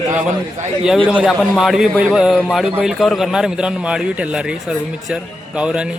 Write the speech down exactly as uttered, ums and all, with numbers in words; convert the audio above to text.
आपण या व्हिडिओमध्ये आपण माडवी बैल माडवी बैल कवर करणार आहे मित्रांनो. माडवी, ठेल्लारी, सर्व मिक्सर, गावरानी.